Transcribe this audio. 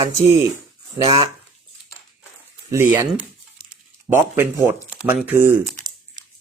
ที่นะ เหรียญ บล็อกเป็นผดมันคือ